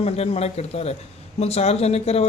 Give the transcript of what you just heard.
Maintain ಮಾಡಕ್ಕೆ ಇಡ್ತಾರೆ. ಮುಂದೆ ಸಾರ್ವಜನಿಕರ.